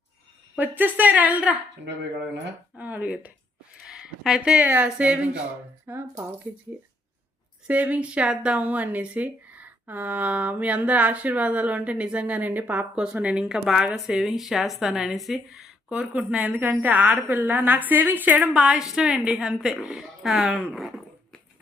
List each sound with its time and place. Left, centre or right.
0.5 s speech: right
2.7 s speech: right
3.8 s speech: centre
4.6 s speech: right
5.8 s speech: right
6.5 s speech: right
7.7 s a woman's voice: right
18.5 s a woman's voice: centre